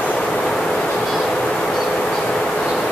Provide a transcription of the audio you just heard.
(no speech)